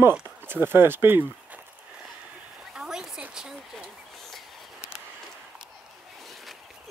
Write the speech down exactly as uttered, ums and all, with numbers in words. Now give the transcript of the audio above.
Up to the first beam. I thought you said children.